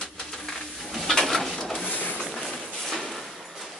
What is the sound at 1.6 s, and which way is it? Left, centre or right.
Printer, centre.